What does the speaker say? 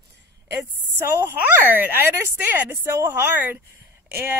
It's so hard. I understand. It's so hard. And